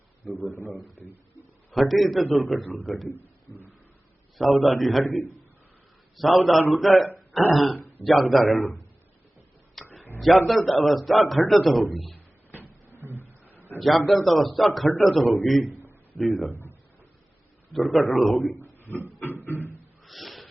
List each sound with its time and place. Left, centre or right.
0.5 s a man's voice: left
1.7 s a man's voice: centre
4.4 s a man's voice: centre
9.8 s a sound: centre
10.2 s a man's voice: centre
12.5 s cupboard open or close: right
13.7 s a man's voice: centre
16.5 s speech: left
17.7 s a man's voice: centre
18.6 s a sound: left
20.1 s a sound: centre